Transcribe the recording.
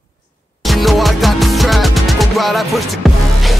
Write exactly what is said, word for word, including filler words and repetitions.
You know I got the strap. Alright, I push the.